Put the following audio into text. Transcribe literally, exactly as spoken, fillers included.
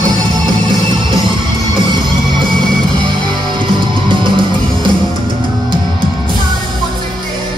Time once again.